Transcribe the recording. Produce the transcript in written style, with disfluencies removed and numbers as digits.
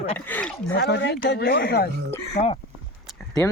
મફત નહીં થઈ ગયો સાહેબ. હા. તેમ.